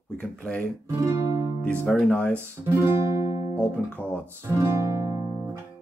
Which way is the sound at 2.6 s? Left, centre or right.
Right.